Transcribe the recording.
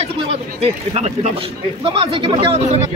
चुकलं माझं? माणसाची पण ठेवा दुसरं काय.